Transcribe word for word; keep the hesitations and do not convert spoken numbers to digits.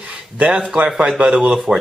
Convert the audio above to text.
Death clarified by the Wheel of Fortune.